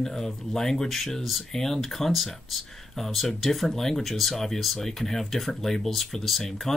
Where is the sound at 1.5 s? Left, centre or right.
Centre.